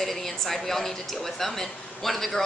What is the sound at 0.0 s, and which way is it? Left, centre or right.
A woman's voice, centre.